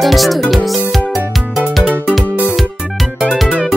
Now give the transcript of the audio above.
Studios.